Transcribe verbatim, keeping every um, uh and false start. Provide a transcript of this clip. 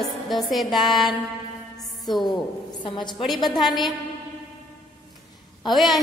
દસે દાન સો. સમજ પડી બધાને? હવે.